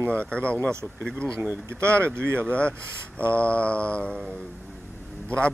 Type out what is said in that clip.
Когда у нас вот перегруженные гитары две, да, в